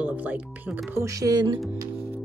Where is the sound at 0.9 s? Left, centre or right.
Right.